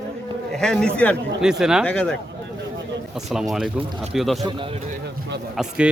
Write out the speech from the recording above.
হ্যাঁ, নিচে আর কি। নিচে না? দেখা যাক। আসসালামু আলাইকুম প্রিয় দর্শক, আজকে।